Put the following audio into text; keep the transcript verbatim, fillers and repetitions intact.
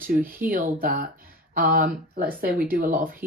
To heal that. Um, let's say we do a lot of healing.